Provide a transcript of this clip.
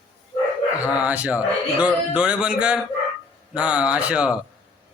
हा, अशा. डोळे बंद कर. हा, अशा.